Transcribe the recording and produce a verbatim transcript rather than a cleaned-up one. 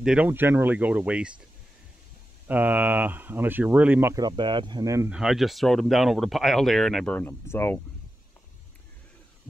They don't generally go to waste uh, unless you really muck it up bad. And then I just throw them down over the pile there and I burn them. So.